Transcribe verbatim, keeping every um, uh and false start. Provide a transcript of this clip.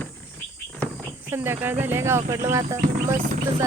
संध्याकाळ झाली आहे, गावाकडलं वातावरण मस्त.